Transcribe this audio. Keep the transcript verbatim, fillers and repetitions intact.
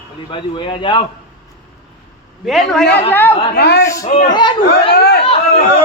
ઓલી બાજુ વયા જાવ. બેન વયા જાવ. બેન.